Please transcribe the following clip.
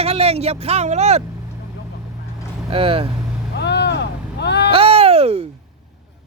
คันเร่งเหยียบข้างไปเลย เออ เออ